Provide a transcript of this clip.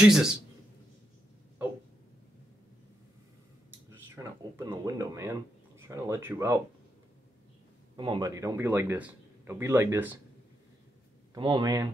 Jesus! Oh. I'm just trying to open the window, man. I'm trying to let you out. Come on, buddy. Don't be like this. Don't be like this. Come on, man.